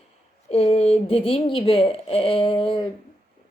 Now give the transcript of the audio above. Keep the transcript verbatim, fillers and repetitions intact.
Ee, dediğim gibi e,